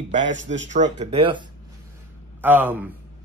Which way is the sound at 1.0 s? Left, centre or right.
Centre.